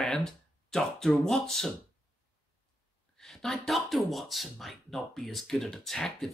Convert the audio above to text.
Friend, Dr. Watson. Now, Dr. Watson might not be as good a detective